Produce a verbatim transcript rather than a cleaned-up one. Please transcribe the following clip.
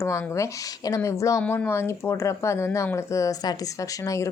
வாங்குவேன். ஏன்னா நம்ம இவ்வளோ அமௌண்ட் வாங்கி போடுறப்ப அது வந்து அவங்களுக்கு சாட்டிஸ்ஃபேக்ஷனாக இருக்கும்.